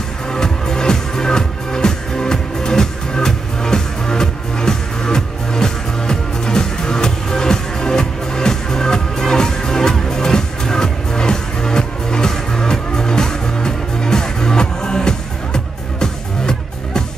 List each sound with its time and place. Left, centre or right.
0.3 s music: centre